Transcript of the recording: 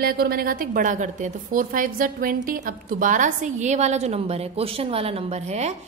और मैंने कहा था बड़ा करते हैं, तो 4 5 ज़ा 20। अब दोबारा से ये वाला जो नंबर है, क्वेश्चन वाला नंबर है,